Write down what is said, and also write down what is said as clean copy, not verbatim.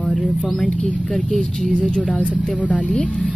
और फर्मेंट की करके चीज़ें जो डाल सकते हैं वो डालिए।